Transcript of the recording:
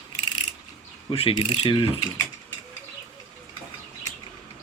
Bu şekilde çeviriyorsunuz.